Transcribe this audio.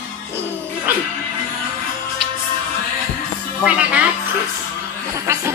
Buonanotte.